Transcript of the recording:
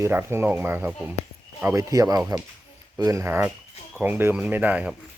รัดข้างนอกมาครับผมเอาไปเทียบเอาครับ ปืนหาของเดิมมันไม่ได้ครับ